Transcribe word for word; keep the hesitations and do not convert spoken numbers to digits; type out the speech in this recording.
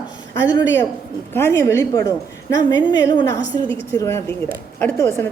அதனுடைய காரியம் வெளிப்படும். நான் மென்மேலும் உன்னை ஆசீர்வதிச்சிருவேன் அப்படிங்கிறார். அடுத்த வசனம்.